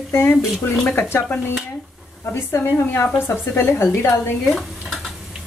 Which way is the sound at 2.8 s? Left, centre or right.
Left.